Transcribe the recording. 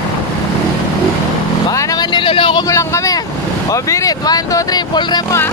Baka naman niloloko mo lang kami. O, birit, 1, 2, 3, full rep mo ha.